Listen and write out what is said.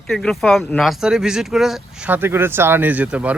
Agro farm nursery visit করে সাথে করে চারা নিয়ে যেতে পারবে।